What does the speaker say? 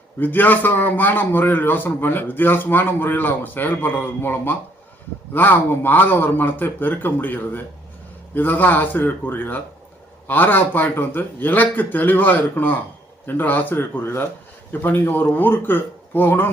வித்தியாசமான முறையில் யோசனை பண்ணி வித்தியாசமான முறையில் அவங்க செயல்படுறது மூலமாக தான் அவங்க மாத வருமானத்தை பெருக்க முடிகிறது. இதை தான் ஆசிரியர் கூறுகிறார். ஆறாவது பாயிண்ட் வந்து இலக்கு தெளிவாக இருக்கணும் என்று ஆசிரியர் கூறுகிறார். இப்போ நீங்கள் ஒரு ஊருக்கு போகணும்னு.